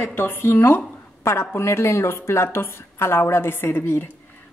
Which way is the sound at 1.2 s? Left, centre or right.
Left.